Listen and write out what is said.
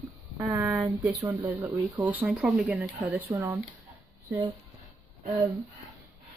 And this one does look really cool, so I'm probably going to put this one on. So,